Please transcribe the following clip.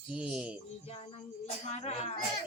Kin. Ijanang imara.